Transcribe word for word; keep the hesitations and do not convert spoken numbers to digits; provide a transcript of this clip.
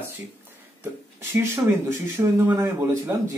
আসছি। তো শীর্ষবিন্দু, শীর্ষবিন্দু মানে আমি বলেছিলাম যে।